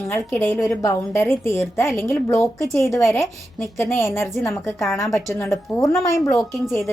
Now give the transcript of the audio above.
നിങ്ങൾക്കിടയിൽ ഒരു ബൗണ്ടറി തീർത്ത് അല്ലെങ്കിൽ ബ്ലോക്ക് ചെയ്ത് വരെ നിൽക്കുന്ന എനർജി നമുക്ക് കാണാൻ പറ്റുന്നുണ്ട്. പൂർണ്ണമായും ബ്ലോക്കിംഗ് ചെയ്ത്.